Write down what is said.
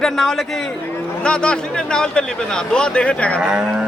না হলে কি? না, 10 লিটার না হলে তো নিবে না, দোয়া দেখে টাকা দেবে।